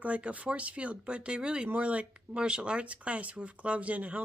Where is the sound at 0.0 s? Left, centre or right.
Right.